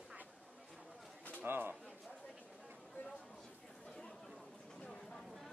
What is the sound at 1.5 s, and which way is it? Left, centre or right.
Speech, right.